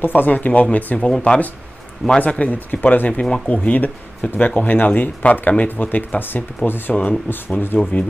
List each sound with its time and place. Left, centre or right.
0.0 s speech: left
0.9 s speech: centre
2.1 s speech: left